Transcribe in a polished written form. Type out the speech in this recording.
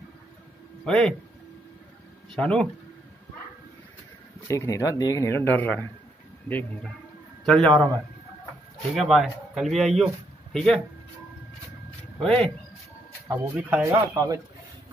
ओए शानू, देख नहीं रहा, देख नहीं रहा, डर रहा है, देख नहीं रहा। चल जा रहा हूँ मैं, ठीक है, बाय, कल भी आइयो, ठीक है। ओए अब वो भी खाएगा कागज।